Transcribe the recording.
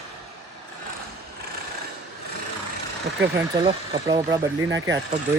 Okay friend, ચલો કપડાં વપડા બદલી નાખીએ, હાથ પગ ધોઈ.